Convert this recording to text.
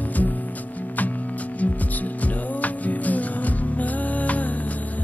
To know you're on my.